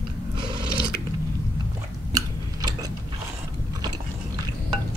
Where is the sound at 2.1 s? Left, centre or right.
Centre.